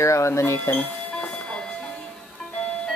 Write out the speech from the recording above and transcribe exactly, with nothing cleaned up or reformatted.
And then you can.